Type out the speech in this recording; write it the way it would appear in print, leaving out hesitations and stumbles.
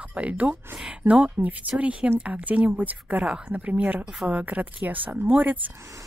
По льду, но не в Цюрихе, а где-нибудь в горах, например, в городке Сан-Мориц.